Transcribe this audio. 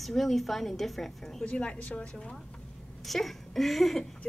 It's really fun and different for me. Would you like to show us your walk? Sure.